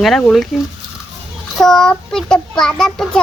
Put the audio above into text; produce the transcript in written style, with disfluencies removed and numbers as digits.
എങ്ങനെ കുളിക്കും? സോപ്പിട്ട് പതപ്പിച്ച്.